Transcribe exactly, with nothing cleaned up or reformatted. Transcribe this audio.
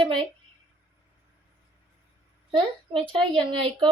ไหม ฮะไม่ใช่ยังไงก็